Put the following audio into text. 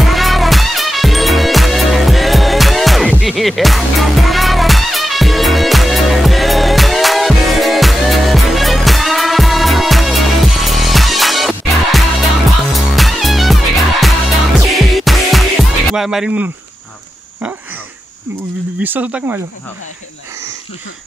मारीन म्हणून. हा, विश्वास होता का माझ्या?